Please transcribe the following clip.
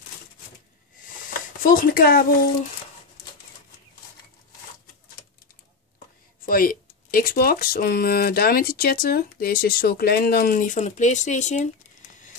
Volgende kabel. Voor je Xbox, om daarmee te chatten. Deze is veel kleiner dan die van de PlayStation.